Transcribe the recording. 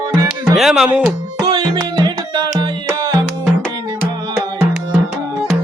এ মামু। 2 মিনিট দাঁড়াইয়া মুমিন ভাইরা।